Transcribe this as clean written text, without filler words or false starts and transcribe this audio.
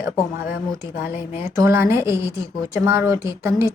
အပေါ်မှာပဲမူတည်ပါလိမ့်မယ်။ဒေါ်လာနဲ့ AED ကိုကျမတို့ဒီတစ်နှစ်